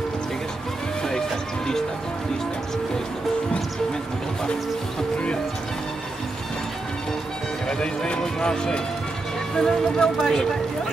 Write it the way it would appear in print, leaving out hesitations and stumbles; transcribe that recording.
Kijk eens, twee stacks, drie stacks, drie stacks, twee stacks. Mensen moeten oppassen. Ik rijd deze regel ook naar HC. Ik ben er nog wel bij.